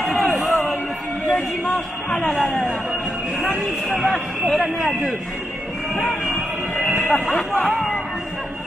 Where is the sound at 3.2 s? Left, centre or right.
Centre.